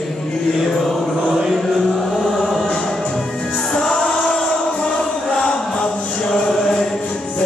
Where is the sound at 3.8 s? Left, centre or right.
Left.